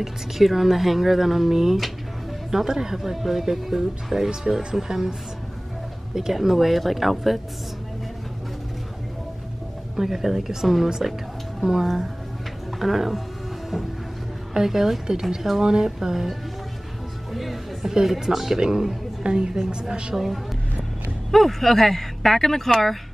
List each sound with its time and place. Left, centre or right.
0.0 s speech: centre
6.1 s speech: centre
9.9 s speech: centre
14.5 s speech: centre
17.3 s music: centre
18.0 s a woman's voice: centre
21.3 s speech: centre